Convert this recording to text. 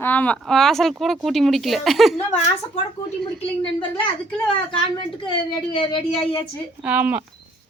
ஆமாம், வாசல் கூட கூட்டி முடிக்கல. இன்னும் வாசல் கூட கூட்டி முடிக்கலைங்க நண்பர்களே. அதுக்குள்ள கான்வென்ட்டுக்கு ரெடி ஆயாச்சு. ஆமாம்.